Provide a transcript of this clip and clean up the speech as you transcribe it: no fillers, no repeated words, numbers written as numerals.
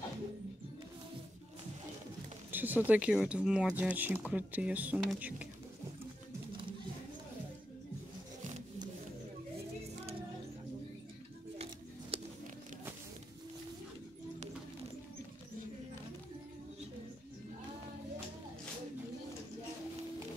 Сейчас вот такие вот в моде очень крутые сумочки.